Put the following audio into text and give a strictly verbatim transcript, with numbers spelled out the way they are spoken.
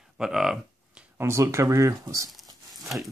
But uh, on this slip cover here, let's take